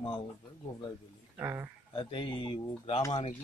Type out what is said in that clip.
మా ఊరు పేరు గోపురాజుపల్లి. అయితే ఈ గ్రామానికి.